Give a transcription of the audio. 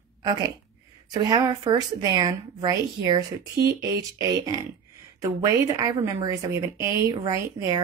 Okay, so we have our first than right here, so T-H-A-N. The way that I remember is that we have an A right there.